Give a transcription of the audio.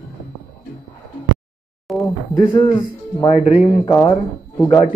So this is my dream car, Bugatti.